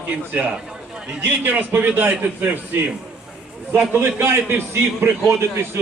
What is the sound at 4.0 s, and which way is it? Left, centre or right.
A man's voice, right.